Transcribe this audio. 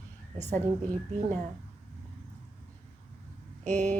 Isa din Pilipina. Eh,